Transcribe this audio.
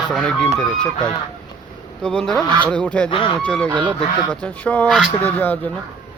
অনেক ডিম পেরেছে তাই। তো বন্ধুরা ওরে উঠে দিলাম, ও চলে গেল। দেখতে পাচ্ছেন সব ছেড়ে যাওয়ার জন্য।